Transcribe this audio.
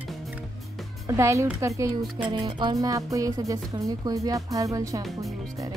Dilute करके use करें। और मैं आपको ये सजेस्ट करूँगी कोई भी आप herbal shampoo use करें।